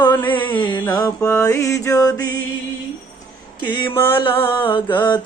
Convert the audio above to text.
না পাই যদি, কি মালা।